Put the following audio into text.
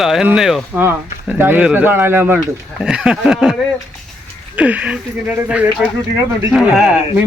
എന്നെയോ? ആ, കാണാൻ പറഞ്ഞിട്ട്. ഷൂട്ടിംഗ്.